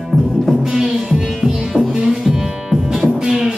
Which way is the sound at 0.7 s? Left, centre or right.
Centre.